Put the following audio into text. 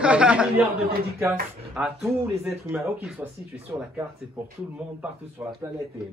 8 milliards de dédicaces à tous les êtres humains, où qu'ils soient situés sur la carte, c'est pour tout le monde, partout sur la planète. Et